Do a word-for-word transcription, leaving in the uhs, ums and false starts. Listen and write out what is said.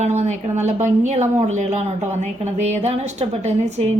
വന്നേക്കണത്. നല്ല ഭംഗിയുള്ള മോഡലുകളാണ് കേട്ടോ വന്നേക്കണത്. ഏതാണ് ഇഷ്ടപ്പെട്ടതെന്ന് വെച്ച് കഴിഞ്ഞാൽ.